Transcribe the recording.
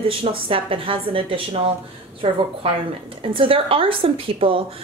Additional step and has an additional sort of requirement. And so there are some people